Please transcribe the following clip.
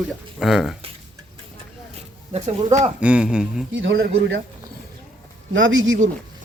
হ্যাঁ। দেখছেন গরুটা? হুম হুম হুম। কি ধরনের গরুটা, নাবি কি গরু।